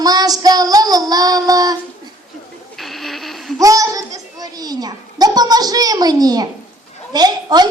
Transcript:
Машка, ла-ла-ла-ла. Боже ти створіння, допоможи мені. Ой.